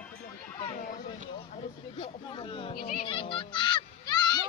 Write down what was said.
Aby si věděl o.